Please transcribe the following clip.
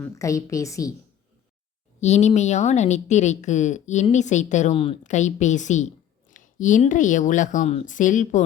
கைபேசி. இனிமையான நித்திரைக்கு இன்னிசை தரும் கைபேசி. இன்றைய உலகம் செல்போன்.